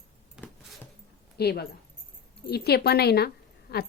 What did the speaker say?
हे बघा, इथे पण आहे ना. आता.